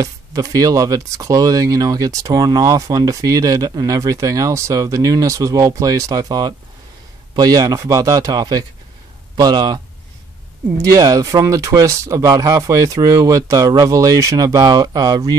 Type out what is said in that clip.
With the feel of its clothing, you know, it gets torn off when defeated and everything else, so the newness was well placed, I thought. But yeah, enough about that topic. But yeah, from the twist about halfway through with the revelation about